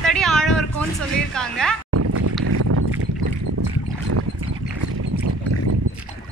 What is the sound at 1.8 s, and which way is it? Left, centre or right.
Boat, right.